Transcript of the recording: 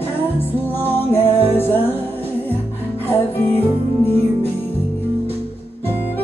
As long as I have you near me.